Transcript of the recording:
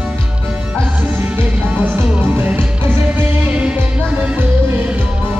Así sigue la costumbre que se vive en el pueblo.